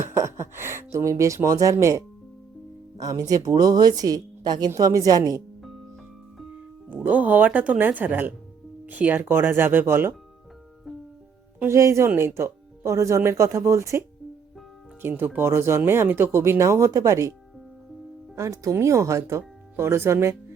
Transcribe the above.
তুমি বেশ মজার মেয়ে। আমি যে বুড়ো হয়েছি তা কিন্তু আমি জানি। বুড়ো হওয়াটা তো ন্যাচারাল, কি আর করা যাবে বলো? সেই জন্যেই তো পরজন্মের কথা বলছি। কিন্তু পরজন্মে আমি তো কবি নাও হতে পারি, আর তুমিও হয়তো পরজন্মে।